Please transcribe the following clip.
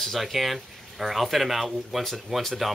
As I can, or I'll thin them out once the